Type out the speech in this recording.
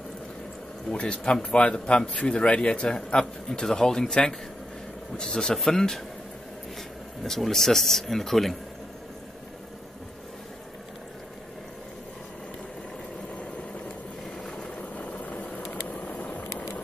Water is pumped via the pump through the radiator up into the holding tank, which is also finned. And this all assists in the cooling.